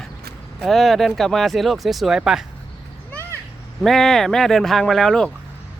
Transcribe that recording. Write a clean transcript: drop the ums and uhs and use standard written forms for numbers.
เออ เดินกลับมาสิลูกสวยๆไป แม่เดินทางมาแล้วลูก